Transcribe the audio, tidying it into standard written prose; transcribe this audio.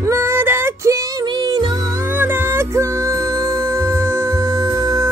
まだ君の中。